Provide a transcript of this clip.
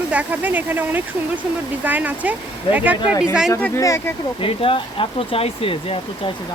দেখাবেন, এখানে অনেক সুন্দর সুন্দর ডিজাইন আছে, এক একটা ডিজাইন থাকবে এক এক রকম। এটা এত চাইছে যে এত চাইছে যে।